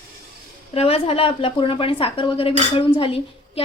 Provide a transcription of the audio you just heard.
रवा झाला आपला पूर्णपणे, साखर वगैरे विरघळून झाली की.